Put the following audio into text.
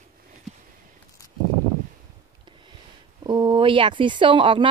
โอ้ย อยากสิส่งออกน